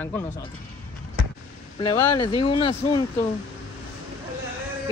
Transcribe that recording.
Con nosotros. Plebada, les digo un asunto.